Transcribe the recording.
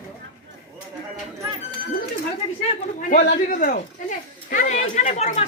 ভালো থাকিস, হ্যাঁ, কোনো ভয় নেই। লাঠিটা দাও। আরে এইখানে বড়।